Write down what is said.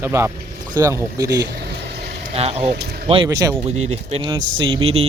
สำหรับเครื่อง 6BD นะ6เฮ้ยไม่ใช่ 6BD ดิ เป็น 4BD.